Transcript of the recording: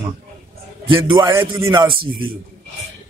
Gen dwayen tribinal sivil.